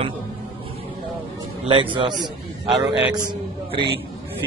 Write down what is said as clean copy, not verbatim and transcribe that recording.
Lexus RX 350.